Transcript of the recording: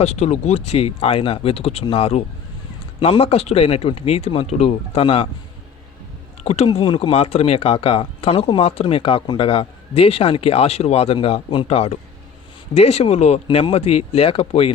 నమ్మకస్తులు గూర్చి ఆయన వెతుకుచున్నారు. నమ్మకస్తుడైనటువంటి నీతిమంతుడు తన కుటుంబమునకు మాత్రమే కాక, తనకు మాత్రమే కాకుండా దేశానికి ఆశీర్వాదంగా ఉంటాడు. దేశములో నెమ్మది లేకపోయినా.